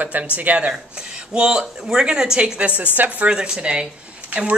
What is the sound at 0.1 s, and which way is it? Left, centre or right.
Speech, right.